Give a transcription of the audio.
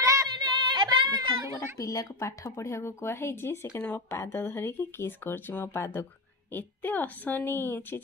ଦେଖନ୍ତୁ, ଗୋଟେ ପିଲାକୁ ପାଠ ପଢ଼ିବାକୁ କୁହାହେଇଛି, ସେ କିନ୍ତୁ ମୋ ପାଦ ଧରିକି କିସ୍ କରୁଛି ମୋ ପାଦକୁ। ଏତେ ଅସନି, ଛି।